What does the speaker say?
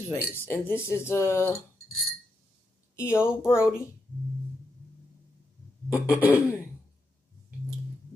Vase. And this is E.O. Brody.